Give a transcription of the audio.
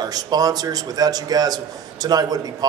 Our sponsors. Without you guys, tonight wouldn't be possible.